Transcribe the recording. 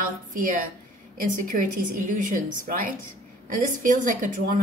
Fear, insecurities, illusions, right? And this feels like a drawn